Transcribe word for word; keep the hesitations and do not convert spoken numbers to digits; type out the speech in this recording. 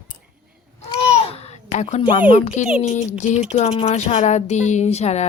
এখন মাম্মামকে নিয়ে যেহেতু আমার সারা দিন সারা।